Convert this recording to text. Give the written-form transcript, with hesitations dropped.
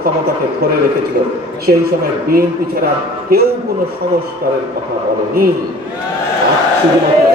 ক্ষমতাকে ধরে রেখেছিল। সেই সময় বিএনপি ছাড়া কেউ কোনো সংস্কারের কথা বলেনি। শুধুমাত্র।